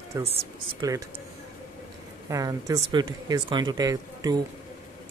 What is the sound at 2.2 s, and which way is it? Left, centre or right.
Speech, centre.